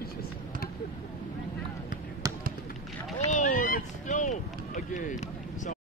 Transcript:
Oh, and it's still a game. So.